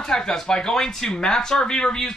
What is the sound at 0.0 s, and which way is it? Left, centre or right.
A man's voice, centre.